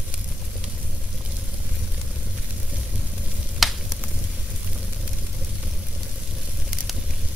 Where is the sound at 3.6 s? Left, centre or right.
Centre.